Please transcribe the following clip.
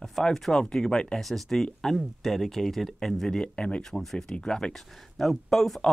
A 512GB SSD and dedicated NVIDIA MX150 graphics. Now both are